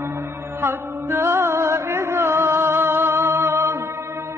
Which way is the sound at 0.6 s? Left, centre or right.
Right.